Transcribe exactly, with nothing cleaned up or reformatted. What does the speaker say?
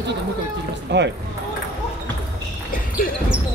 ちょっと向こう行ってきますね。はい。